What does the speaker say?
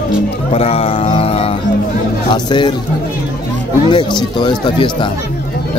Para hacer un éxito esta fiesta.